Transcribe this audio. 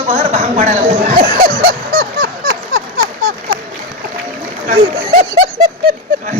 भर भांग पाडायला.